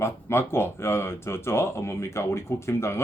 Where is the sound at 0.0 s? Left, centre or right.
Left.